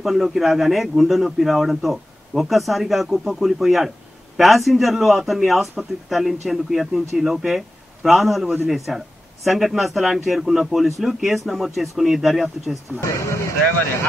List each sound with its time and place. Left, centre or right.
0.0 s a man's voice: centre
13.0 s speech: left